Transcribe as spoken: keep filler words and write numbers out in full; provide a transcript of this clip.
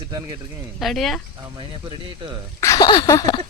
கேட்டிருக்கேன். அப்படியா? ஆமா, இனி எப்போ ரெடி ஆயிட்டோ?